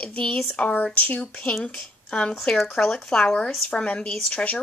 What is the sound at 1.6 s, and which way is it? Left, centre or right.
Speech, centre.